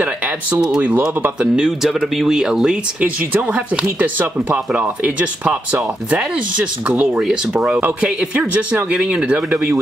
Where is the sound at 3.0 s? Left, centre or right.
Right.